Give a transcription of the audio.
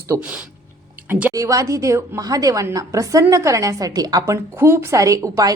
असतो. देवाधिदेव महादेवांना प्रसन्न करण्यासाठी आपण खूप सारे उपाय.